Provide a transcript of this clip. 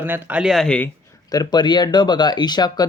करण्यात आले आहे? तर पर्याय ड बघा, ईशा.